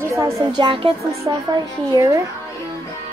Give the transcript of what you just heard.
Just have some jackets and stuff right here.